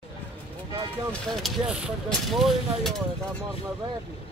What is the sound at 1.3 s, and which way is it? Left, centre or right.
Speech, centre.